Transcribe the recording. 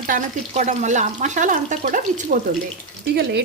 Turn తిప్పుకోవడం వల్ల మసాలా అంతా కూడా విచ్చిపోతుంది. ఇక లేట్.